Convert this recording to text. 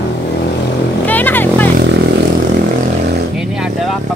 Enak nih mukanya. Ini adalah.